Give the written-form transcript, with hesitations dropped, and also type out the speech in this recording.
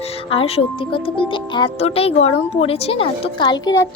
আর সত্যি কথা বলতে এতটাই গরম পড়েছে না, তো কালকে রাত্রে।